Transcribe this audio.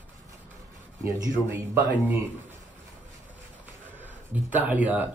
Mi aggiro nei bagni d'Italia.